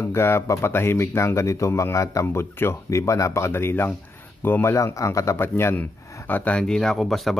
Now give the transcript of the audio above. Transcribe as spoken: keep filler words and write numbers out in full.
Pagpapatahimik ng ganito mga tambutso. Di ba? Napakadali lang. Goma lang ang katapat niyan. At uh, hindi na ako basta